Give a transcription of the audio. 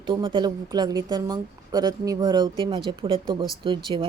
तो मग त्याला भूक लागली तर मग परत मी भरवते, माझ्या पुढ्यात तो बसतोच जेवायला.